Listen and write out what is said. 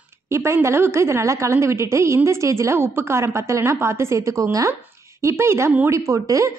இப்போ இந்த அளவுக்கு இதை நல்லா கலந்து விட்டுட்டு இந்த ஸ்டேஜில் உப்பு காரம் பத்தலைன்னா பார்த்து சேர்த்துக்கோங்க. இப்போ இதை மூடி போட்டு